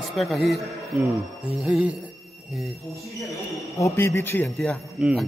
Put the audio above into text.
Spec a hi hei hi OPB3 an tia.